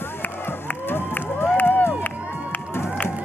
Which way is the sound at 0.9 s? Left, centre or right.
Left.